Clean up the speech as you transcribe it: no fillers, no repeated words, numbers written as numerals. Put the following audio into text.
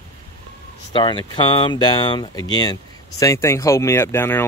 Starting to come down again. Same thing holding me up down there on.